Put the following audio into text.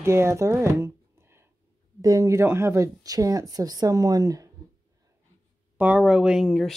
Together, and then you don't have a chance of someone borrowing your